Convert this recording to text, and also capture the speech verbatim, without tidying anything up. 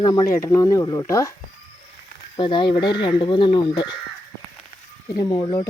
നമ്മൾ ഇടണമെന്നേ ഉള്ളൂ കേട്ടോ. അപ്പോൾ ഇതാ ഇവിടെ ഒരു രണ്ട് മൂന്നെണ്ണം ഉണ്ട്. പിന്നെ മുകളിലോട്ട്.